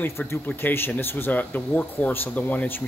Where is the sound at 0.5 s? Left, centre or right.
Left.